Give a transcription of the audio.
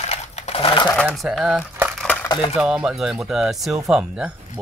Hôm nay trại em sẽ lên cho mọi người một siêu phẩm nhé.